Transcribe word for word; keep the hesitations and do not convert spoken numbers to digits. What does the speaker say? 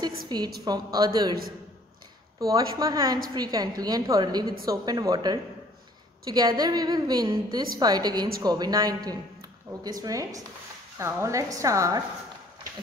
Six feet from others. To wash my hands frequently and thoroughly with soap and water. Together we will win this fight against COVID nineteen. Okay students, now let's start.